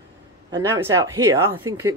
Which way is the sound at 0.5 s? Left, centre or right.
Centre.